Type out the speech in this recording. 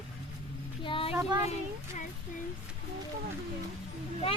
Ya Sabahleyin.